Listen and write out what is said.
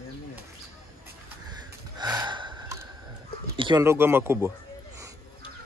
Ikiwa ndogo ama kubwa?